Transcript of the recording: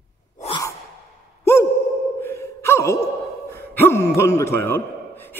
Woo! Hello, I'm Thundercloud.